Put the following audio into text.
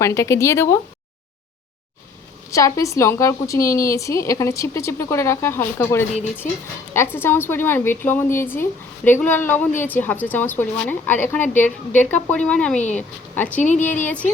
পানিটাকে দিয়ে দেবো। 4 পিস লঙ্কার কুচি নিয়ে নিয়েছি, এখানে ছিপড়ে ছিপড়ে করে রাখা হালকা করে দিয়ে দিয়েছি। 1 চা চামচ পরিমাণ বিট লবণ দিয়েছি, রেগুলার লবণ দিয়েছি হাফ চা চামচ পরিমাণে। আর এখানে দেড় কাপ পরিমাণে আমি চিনি দিয়ে দিয়েছি।